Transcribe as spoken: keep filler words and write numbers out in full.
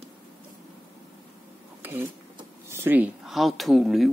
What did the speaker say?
Okay. Three. How to